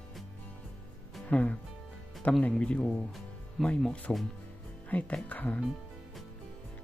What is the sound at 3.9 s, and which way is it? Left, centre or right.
Speech, left.